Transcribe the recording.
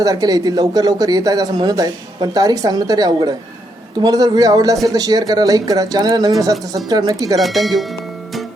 तारखेला येतील, लवकर लवकर येत आहेत असं म्हणत आहेत, पण तारीख सांगणं तरी अवघड आहे. तुम्हाला जर व्हिडिओ आवडला असेल तर शेअर करा, लाईक करा. चॅनलला नवीन असाल तर सबस्क्राईब नक्की करा. Thank you.